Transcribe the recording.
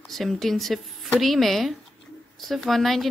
सिमटिन से फ्री में सिर्फ 199।